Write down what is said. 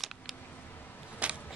(no speech)